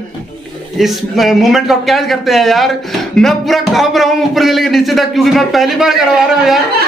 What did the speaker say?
इस मोमेंट को कैद करते हैं यार। मैं पूरा कांप रहा हूँ ऊपर से लेकर नीचे तक, क्योंकि मैं पहली बार करवा रहा हूँ यार।